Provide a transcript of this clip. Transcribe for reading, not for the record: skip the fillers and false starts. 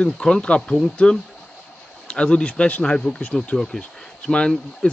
Sind Kontrapunkte. Also die sprechen halt wirklich nur Türkisch. Ich meine, ist